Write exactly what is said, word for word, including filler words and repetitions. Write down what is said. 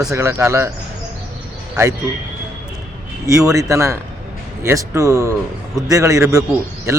ವರ್ಷಗಳ ಕಾಲ ಆಯಿತು. ಈವರೆತನ ಎಷ್ಟು ಹುದ್ದೆಗಳಿರಬೇಕು ಎಲ್ಲ.